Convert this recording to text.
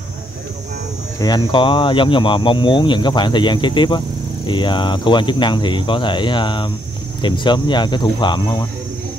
Thì anh có giống như mà mong muốn những cái khoảng thời gian kế tiếp á, thì cơ quan chức năng thì có thể tìm sớm ra cái thủ phạm không á?